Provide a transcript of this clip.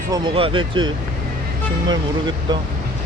먹어야 될지 정말 모르겠다.